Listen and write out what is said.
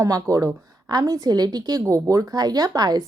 ক্ষমা করো, আমি ছেলেটিকে গোবর খাইয়া পায়েস।